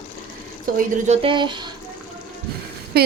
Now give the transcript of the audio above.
So ಇದ್ರ ಜೊತೆ.